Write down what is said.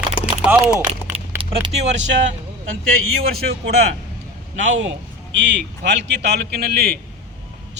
ತಾವು ಪ್ರತಿ ವರ್ಷ ಅಂತೆ ಈ ವರ್ಷವೂ ಕೂಡ ನಾವು ಈ ಭಾಲ್ಕಿ ತಾಲೂಕಿನಲ್ಲಿ.